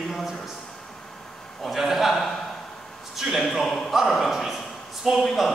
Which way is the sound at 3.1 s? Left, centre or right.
Centre.